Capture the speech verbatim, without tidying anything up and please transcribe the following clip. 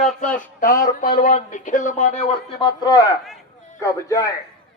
Star पहलवान निखिल मानेवरती मात्र कब्जा आहे.